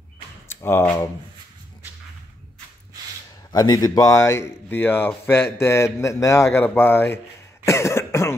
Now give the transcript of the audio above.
I need to buy the Fat Dad. Now I got to buy.